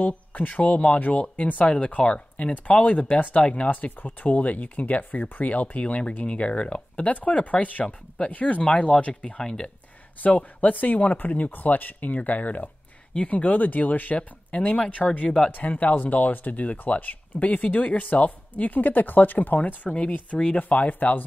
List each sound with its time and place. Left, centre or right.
0.0 s speech: left
2.5 s speech: left
3.8 s speech: left
8.9 s speech: centre
10.2 s speech: left
14.1 s speech: left
19.9 s speech: left
20.6 s speech: left